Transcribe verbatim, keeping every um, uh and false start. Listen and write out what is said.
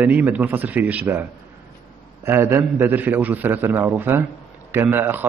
مد منفصل في الإشباع. آدم بدل في الأوجه الثلاثة المعروفة كما أخذ.